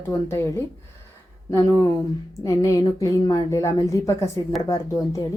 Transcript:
ಅಂತ ಹೇಳಿ ನಾನು ನಿನ್ನೆ ಏನು ಕ್ಲೀನ್ ಮಾಡಲಿಲ್ಲ. ಆಮೇಲೆ ದೀಪ ಕಸಿದ್ ಮಾಡಬಾರ್ದು ಅಂತೇಳಿ.